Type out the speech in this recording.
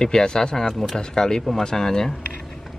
Biasa, sangat mudah sekali pemasangannya.